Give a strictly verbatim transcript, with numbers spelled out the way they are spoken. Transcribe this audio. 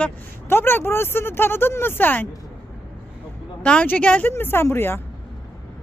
Toprak, burasını tanıdın mı sen? Daha önce geldin mi sen buraya?